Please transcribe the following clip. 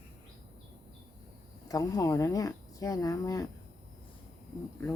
สองห่อแล้วเนี่ย แช่น้ำแม่